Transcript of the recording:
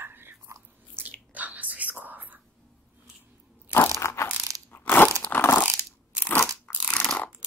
Toma sua escova.